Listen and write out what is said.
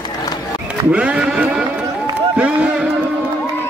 1, 2.